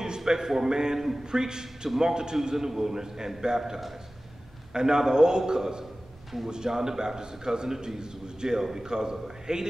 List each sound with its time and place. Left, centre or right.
0.0 s a man's voice: centre